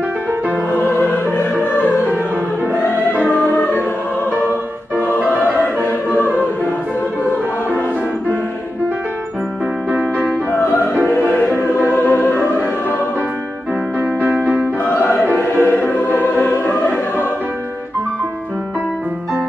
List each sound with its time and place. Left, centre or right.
0.9 s music: left
2.7 s music: left
4.9 s music: left
5.3 s choir: left
10.5 s music: left
11.9 s music: left
13.9 s music: right
14.9 s choir: left
16.6 s music: left